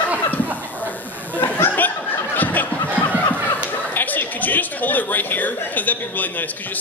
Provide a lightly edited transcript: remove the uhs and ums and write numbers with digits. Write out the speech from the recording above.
Actually, could you just hold it right here? Because that'd be really nice. Could you just